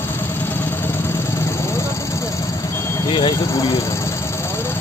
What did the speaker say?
ଏ ଭାଇ, ସେ ବୁଡ଼ିଗଲା।